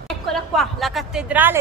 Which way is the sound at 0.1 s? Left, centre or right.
Centre.